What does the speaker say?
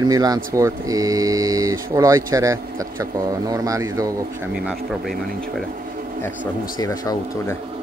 Műlánc volt, és olajcsere, tehát csak a normális dolgok, semmi más probléma nincs vele. Extra 20 éves autó, de.